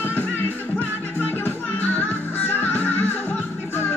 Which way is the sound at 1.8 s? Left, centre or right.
Left.